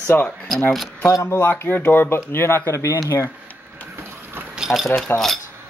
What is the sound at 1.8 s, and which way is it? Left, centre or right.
Speech, left.